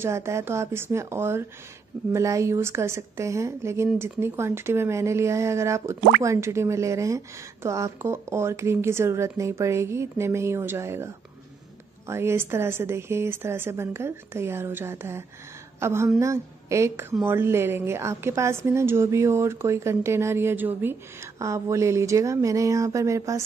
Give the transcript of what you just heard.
जाता है तो आप इसमें और मलाई यूज़ कर सकते हैं, लेकिन जितनी क्वांटिटी में मैंने लिया है अगर आप उतनी क्वांटिटी में ले रहे हैं तो आपको और क्रीम की ज़रूरत नहीं पड़ेगी, इतने में ही हो जाएगा। और ये इस तरह से देखिए, इस तरह से बनकर तैयार हो जाता है। अब हम ना एक मोल्ड ले लेंगे। आपके पास भी ना जो भी और कोई कंटेनर या जो भी आप वो ले लीजिएगा। मैंने यहाँ पर मेरे पास